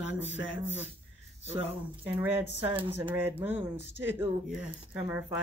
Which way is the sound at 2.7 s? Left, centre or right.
Right.